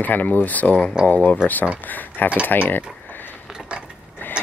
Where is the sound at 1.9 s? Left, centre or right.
Left.